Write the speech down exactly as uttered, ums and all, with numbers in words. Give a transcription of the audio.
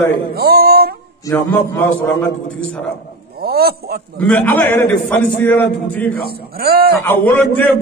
Ye. Naam. Ɲama tun b'a sɔrɔ an ka dugutigi sara. Allahu akbar. Mais Ala yɛrɛ de fanisiriyara dugutigi kan ka a woloden.